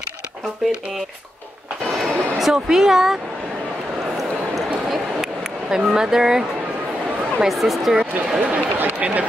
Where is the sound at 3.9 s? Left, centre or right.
Centre.